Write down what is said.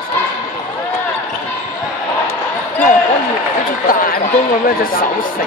佢係可以好似彈弓咁樣隻手成。